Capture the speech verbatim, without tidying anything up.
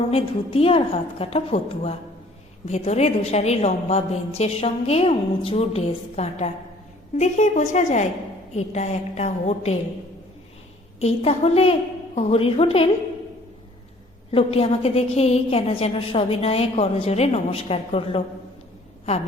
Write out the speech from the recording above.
পরনে ধুতি আর হাত কাটা ফতুয়া। ভেতরে দুসারি লম্বা বেঞ্চের সঙ্গে উঁচু ডেস্ক কাঁটা। দেখেই বোঝা যায় এটা একটা হোটেল। এই তাহলে হরির হোটেল? লোকটি আমাকে দেখেই কেন যেন সবিনয়ে করজোরে নমস্কার করল। আমি।